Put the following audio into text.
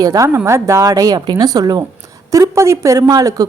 தான் நம்ம தாடை அப்படின்னு சொல்லுவோம். திருப்பதி பெருமாளுக்கு.